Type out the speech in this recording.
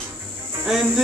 And